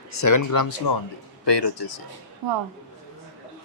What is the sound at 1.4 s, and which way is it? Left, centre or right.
Speech, left.